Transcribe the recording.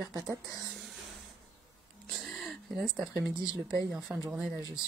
Patate. Et là, cet après-midi, je le paye. En fin de journée, là, je suis.